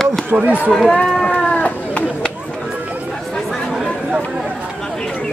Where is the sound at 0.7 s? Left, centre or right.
Centre.